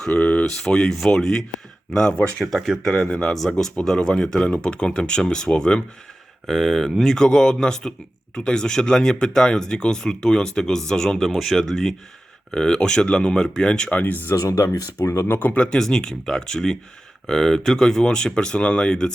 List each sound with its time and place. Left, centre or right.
0.2 s a sound: left
0.4 s speech: centre
6.5 s speech: centre
13.9 s speech: left
14.3 s speech: left
15.3 s speech: left
15.5 s speech: centre